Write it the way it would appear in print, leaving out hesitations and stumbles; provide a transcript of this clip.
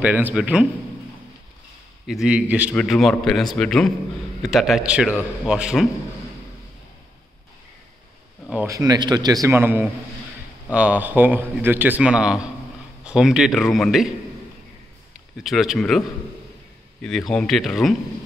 Parents bedroom. ఇది guest bedroom or parents bedroom with attached washroom. Next వచ్చేసి మనము ఇది వచ్చేసి మన home theatre room అండి. ఇది చూడొచ్చు మీరు, ఇది home theatre room.